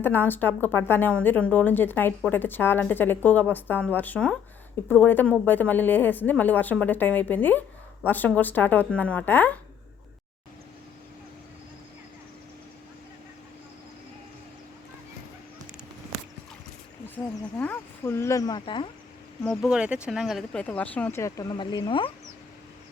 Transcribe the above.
Non స్టాప్గా పడతానే ఉంది. 2 రోజుల నుంచి అయితే నైట్ పూట అయితే చాలా అంటే చాలా ఎక్కువగా వస్తూ ఉంది వర్షం. ఇప్పుడు కూడా అయితే మబ్బు అయితే మళ్ళీ లేసేస్తుంది, మళ్ళీ వర్షం పడే టైం అయిపోయింది, వర్షం కూడా స్టార్ట్ అవుతుంది అనమాట. చూసారు కదా, ఫుల్ అనమాట. మబ్బు కూడా అయితే చిన్నగా లేదు. ఇప్పుడైతే వర్షం వచ్చేటట్టుంది మళ్ళీను.